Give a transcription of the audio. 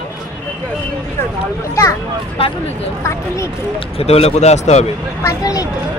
এটা পাটুলিতে। খেতে হলে কোথায় আসতে হবে? পাটুলিতে।